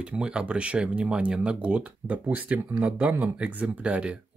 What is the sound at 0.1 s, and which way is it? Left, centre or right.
Speech, right.